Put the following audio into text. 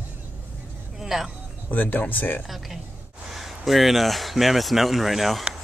No. Well, then don't say it. Okay. We're in Mammoth Mountain right now.